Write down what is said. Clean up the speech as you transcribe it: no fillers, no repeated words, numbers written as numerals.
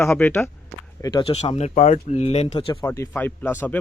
হবে এটা। এটা হচ্ছে সামনের পার্ট, লেন্থ হচ্ছে 45+ হবে।